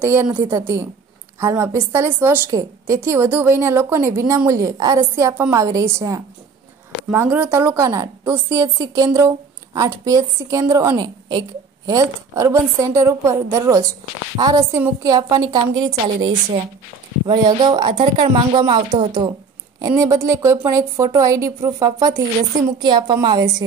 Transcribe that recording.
તૈયાર નથી થતી. હાલમાં 45 વર્ષ કે તેથી વધુ વયના લોકોને વિનામૂલ્યે આ રસી આપવામાં આવી રહી છે. માંગરોળ તાલુકાના 2 સીએચસી કેન્દ્રો, 8 પીએચસી કેન્દ્રો અને એક health urban centre ઉપર દરરોજ આ રસી મૂકી આપવાની કામગીરી ચાલી રહી છે. વળી અગાઉ આધાર કાર્ડ માંગવામાં આવતો હતો, એને બદલે કોઈપણ એક photo ID proof આપવાથી રસી મૂકી આપવામાં આવે છે.